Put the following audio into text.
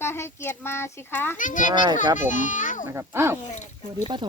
ก็ให้เกียรติมาสิคะ ใช่ครับผมนะครับอ้าวสวัสดีป้าถ